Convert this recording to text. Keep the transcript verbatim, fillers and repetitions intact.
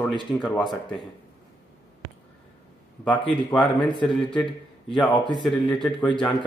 Listing करवा सकते हैं। बाकी रिक्वायरमेंट से रिलेटेड या ऑफिस से रिलेटेड कोई जानकारी।